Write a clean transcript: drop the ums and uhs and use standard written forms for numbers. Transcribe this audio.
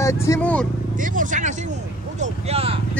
Timur. Timur sana, timur. Ujung, ya.